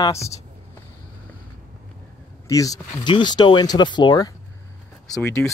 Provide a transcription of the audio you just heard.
These do stow into the floor. So we do